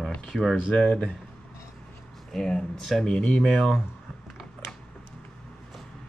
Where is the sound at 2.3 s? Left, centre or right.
Centre.